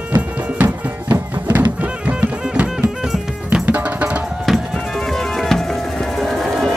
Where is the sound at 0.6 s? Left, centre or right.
Right.